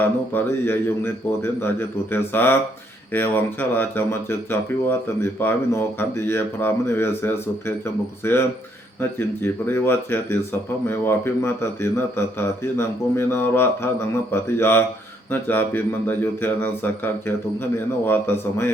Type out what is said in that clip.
anupariyeyyuṃ nibbutinti catuddesā. Evaṃ jarā ca maccu ca abhivadanti pāṇino. Khanti ye brāhmaṇivesē suddhe ca pukkusē na kiñci parivajjeti sabbamevābhimaddati. Na tattha dīnaṃ bhūmi na radhānaṃ na pattiyā na cāpi mantayuddhena sakkā getuṃ dhanena vā. Tasmā hi